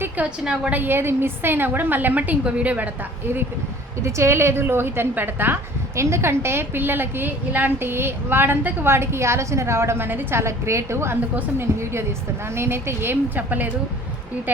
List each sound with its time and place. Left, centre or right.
0.2 s a woman's voice: centre
0.7 s a woman's voice: right
4.0 s a woman's voice: right